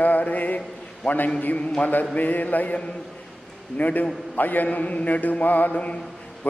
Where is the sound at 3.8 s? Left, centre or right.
Left.